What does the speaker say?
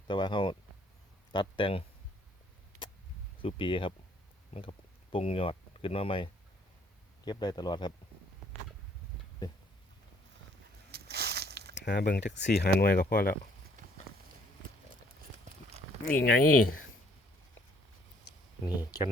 แต่ว่าเรา ตัดแต่ง สู่ปีครับ มันก็ปลงยอดขึ้นมาใหม่ เก็บได้ตลอดครับ หาเบิ่งจักสี่หาหน่วยก็พอแล้ว นี่ไง นี่แก่น